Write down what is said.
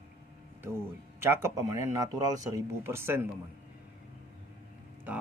Tuh, cakep paman ya, natural 1000% paman.